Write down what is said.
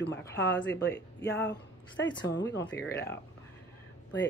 Do my closet, but y'all stay tuned. We're gonna figure it out. But